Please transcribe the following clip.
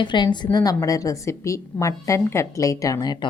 Friends, ഇന്ന് നമ്മുടെ recipe mutton cutlet ആണ് കേട്ടോ.